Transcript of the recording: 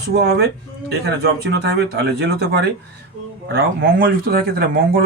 শুভ হবে, এখানে জব চিহ্ন থাকবে তাহলে জেল হতে পারে। রাহু মঙ্গলযুক্ত থাকে তাহলে মঙ্গল।